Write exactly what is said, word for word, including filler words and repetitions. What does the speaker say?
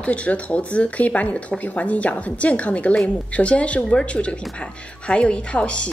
最值得投资，可以把你的头皮环境养得很健康的一个类目。首先是 Virtue 这个品牌，还有一套洗。